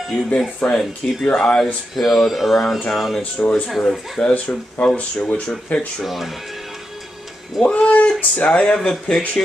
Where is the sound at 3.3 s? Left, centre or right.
Left.